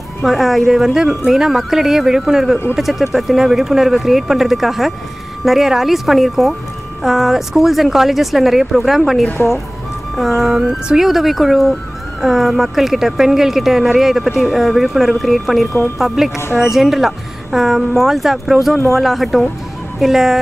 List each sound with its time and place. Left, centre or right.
0.2 s speech: centre